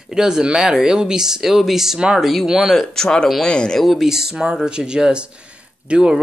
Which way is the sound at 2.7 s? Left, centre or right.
Centre.